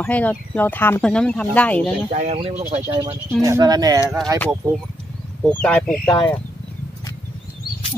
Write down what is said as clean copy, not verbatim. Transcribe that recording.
ให้เราทำนะมันทำได้อยู่แล้วนะ ใส่ใจอะพวกนี้มันต้องใส่ใจมันเนี่ยสะระแหน่ก็ใครปลูก ปลูกตายปลูกตายอ่ะ